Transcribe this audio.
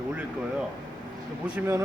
올릴 거예요. 보시면은.